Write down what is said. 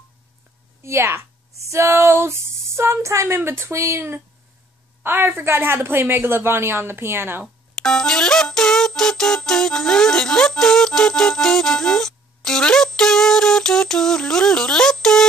Yeah, so sometime in between, I forgot how to play Megalovania on the piano.